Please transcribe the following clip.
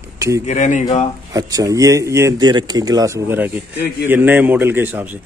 ठीक। गिरे नहीं का। अच्छा, ये दे रखी गिलास वगैरह के, ये नए मॉडल के हिसाब से।